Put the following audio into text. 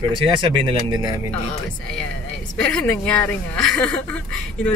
Pero sinasabay na lang din namin dito. Oo, so ayan, ayos. Pero nangyari nga.